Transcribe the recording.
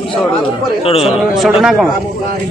ସଡ଼ୁ ନା କ'ଣ?